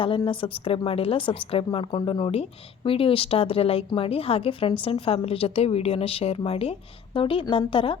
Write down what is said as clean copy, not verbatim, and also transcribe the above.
ಚಾನಲ್ನ ಸಬ್ಸ್ಕ್ರೈಬ್ ಮಾಡಿಲ್ಲ, ಸಬ್ಸ್ಕ್ರೈಬ್ ಮಾಡಿಕೊಂಡು ನೋಡಿ. ವಿಡಿಯೋ ಇಷ್ಟ ಆದರೆ ಲೈಕ್ ಮಾಡಿ, ಹಾಗೆ friends and family ಜೊತೆ ವಿಡಿಯೋನ ಶೇರ್ ಮಾಡಿ ನೋಡಿ. ನಂತರ.